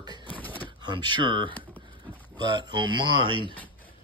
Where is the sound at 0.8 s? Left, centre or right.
Centre.